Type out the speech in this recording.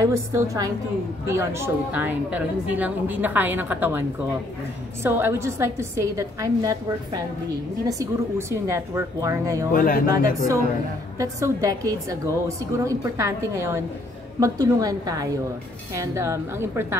I was still trying to be on Showtime, pero hindi na kaya ng katawan ko. So I would just like to say that I'm network friendly. Hindi na siguro uso yung network war ngayon, diba? Wala nang network war. That's so decades ago. Siguro ang importante ngayon, magtulungan tayo. And ang importante